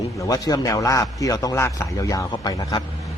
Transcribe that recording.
หรือว่าเชื่อมแนวราบที่เราต้องลากสายยาวๆเข้าไปนะครับ